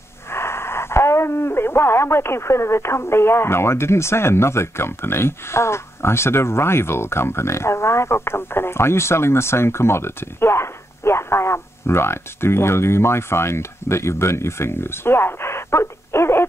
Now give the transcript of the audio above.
Well, I am working for another company, yeah. No, I didn't say another company. Oh. I said a rival company. A rival company. Are you selling the same commodity? Yes. Yes, I am. Right. You might find that you've burnt your fingers. Yes, but if